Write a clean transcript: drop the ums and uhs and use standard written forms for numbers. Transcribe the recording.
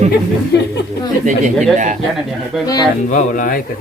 ใจเย็น เดี๋ยว จินดา สิเขียนอันนี้ให้เบิ่งก่อน คันเว้าหลายก็